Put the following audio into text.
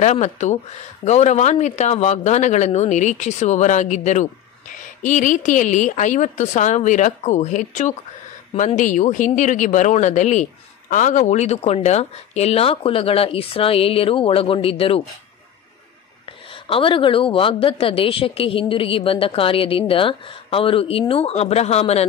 ಮತ್ತು ಗೌರವಾನ್ವಿತ ವಾಗ್ದಾನಗಳನ್ನು ನಿರೀಕ್ಷಿಸುವವರಾಗಿದ್ದರು. ಈ ರೀತಿಯಲ್ಲಿ 50,000ಕ್ಕೂ ಹೆಚ್ಚು ಮಂದಿಯು ಹಿಂದಿರುಗಿ ಬರೋಣದಲ್ಲಿ ಆಗ ಉಳಿದುಕೊಂಡ ಎಲ್ಲ ಕುಲಗಳ ಇಸ್ರಾಯೇಲ್ಯರೂ ಒಳಗೊಂಡಿದ್ದರು. ಅವರುಗಳು ವಾಗ್ದತ್ತ ದೇಶಕ್ಕೆ ಹಿಂದಿರುಗಿ ಬಂದ ಕಾರ್ಯದಿಂದ ಅವರು ಇನ್ನೂ ಅಬ್ರಹಾಮನ.